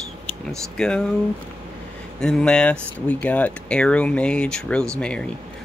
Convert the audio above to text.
Let's go. And last, we got Aromage Rosemary.